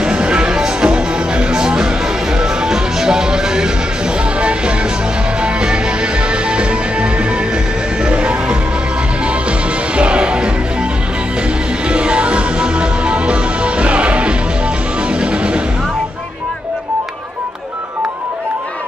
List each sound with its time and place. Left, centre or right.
0.0 s music: centre
9.9 s music: right
11.9 s music: right